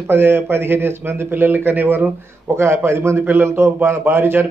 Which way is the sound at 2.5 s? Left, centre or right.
Right.